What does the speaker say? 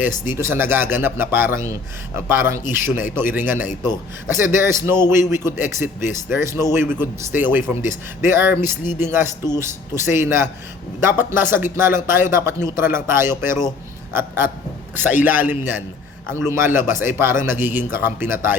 Dito sa nagaganap na parang issue na ito, iringan na ito. Kasi there is no way we could exit this. There is no way we could stay away from this. They are misleading us to say na dapat nasa gitna lang tayo, dapat neutral lang tayo, pero at sa ilalim niyan, ang lumalabas ay parang nagiging kakampi na tayo.